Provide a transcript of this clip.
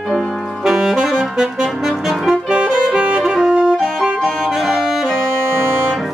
(no speech)